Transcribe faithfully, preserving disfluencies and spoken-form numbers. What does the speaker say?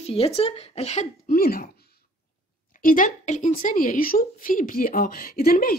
الحد منها. إذا الإنسان يعيش في بيئة. إذا ما